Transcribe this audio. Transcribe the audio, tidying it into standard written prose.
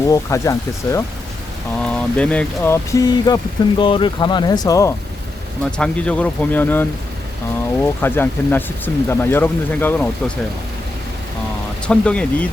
5억 가지 않겠어요? 매매 피가 붙은 거를 감안해서 아마 장기적으로 보면은 5억 가지 않겠나 싶습니다만 여러분들 생각은 어떠세요? 천동의.